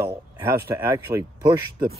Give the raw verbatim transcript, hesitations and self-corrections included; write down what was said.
Has to actually push the